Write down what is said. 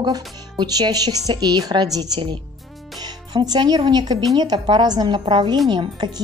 учащихся и их родителей. Функционирование кабинета по разным направлениям, какие